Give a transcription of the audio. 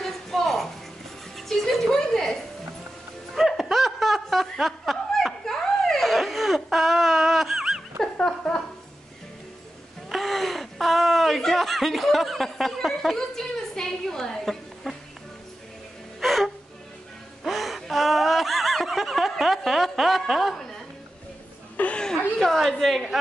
This pole. She's been doing this. Oh my god! Oh god. She was doing the stanky leg. God dang.